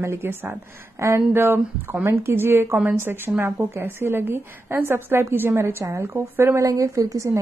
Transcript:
के साथ। And comment कीजिए कमेंट सेक्शन में आपको कैसी लगी, एंड सब्सक्राइब कीजिए मेरे चैनल को। फिर मिलेंगे फिर किसी नई।